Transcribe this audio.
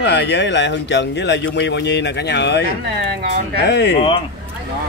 Với lại Hưng Trần với lại Yumi Bao Nhi nè cả nhà ơi. Ngon. Ê. Ngon.